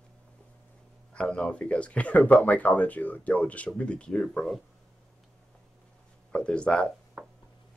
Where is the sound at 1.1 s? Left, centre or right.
Centre.